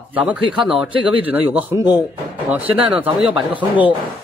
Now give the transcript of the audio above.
咱们可以看到这个位置呢有个横沟啊，现在呢咱们要把这个横沟。